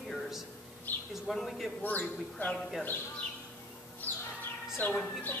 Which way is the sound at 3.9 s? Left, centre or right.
Left.